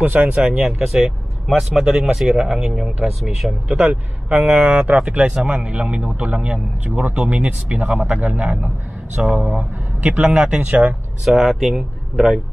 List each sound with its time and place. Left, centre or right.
0.0 s speech: right
0.3 s speech: centre
0.7 s speech: centre
3.6 s speech: centre
11.2 s speech: centre